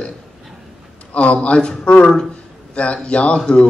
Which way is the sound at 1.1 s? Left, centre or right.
Left.